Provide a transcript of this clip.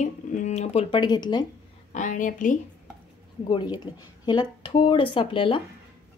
पोलपाट घेतलं आहे आणि आपली गोळी घेतली. ह्याला थोडंसं आपल्याला.